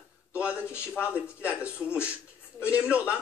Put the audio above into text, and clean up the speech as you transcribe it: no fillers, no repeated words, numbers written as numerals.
Doğadaki şifalı bitkiler de sunmuş. Önemli olan